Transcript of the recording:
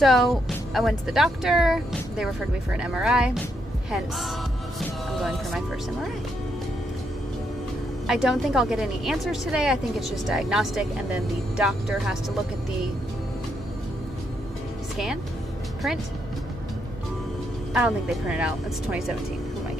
So I went to the doctor. They referred me for an MRI. Hence, I'm going for my first MRI. I don't think I'll get any answers today. I think it's just diagnostic, and then the doctor has to look at the scan, print. I don't think they print it out. It's 2017. Who am I